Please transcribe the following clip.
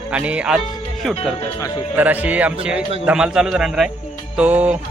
आणि आज शूट करतोय. तर अशी आमची धमाल चालूच राहणार आहे. तो.